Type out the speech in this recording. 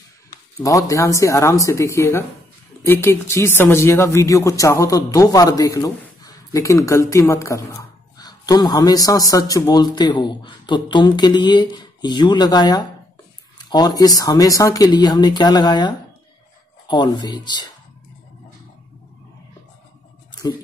बहुत ध्यान से आराम से देखिएगा, एक एक चीज समझिएगा। वीडियो को चाहो तो दो बार देख लो, लेकिन गलती मत करना। तुम हमेशा सच बोलते हो, तो तुम के लिए यू लगाया और इस हमेशा के लिए हमने क्या लगाया? ऑलवेज।